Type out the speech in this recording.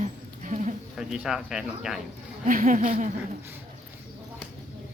ใครที่ชอบแค่นกใหญ่